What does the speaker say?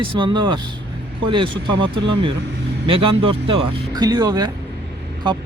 Talisman'da var. Koleos'u tam hatırlamıyorum. Megane 4'te var. Clio ve Captur.